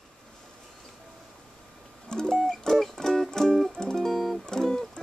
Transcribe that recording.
(no speech)